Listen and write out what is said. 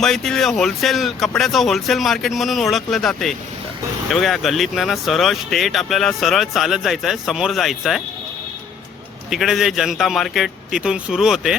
मुंबईतील होलसेल कपड्याचं wholesale market म्हणून ओळखलं जाते. हे बघा, या गल्लीतनं ना सरळ स्ट्रेट आपल्याला सरळ चालत जायचं आहे, समोर जायचं आहे. तिकडे जे जनता मार्केट तिथून सुरू होते.